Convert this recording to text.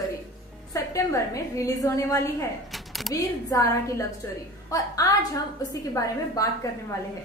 सितंबर में रिलीज होने वाली है, वीर ज़ारा की लव स्टोरी, और आज हम उसी के बारे में बात करने वाले हैं।